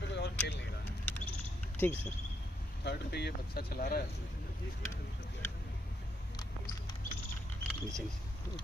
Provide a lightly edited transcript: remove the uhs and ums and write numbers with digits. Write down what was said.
कोई और खेल नहीं रहा है। ठीक है सर। थर्ड पे ये बच्चा चला रहा है। नीचे नीचे।